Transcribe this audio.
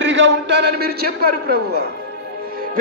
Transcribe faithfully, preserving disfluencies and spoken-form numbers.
తండ్రిగా ఉంటానని మీరు చెప్పారు ప్రభువా.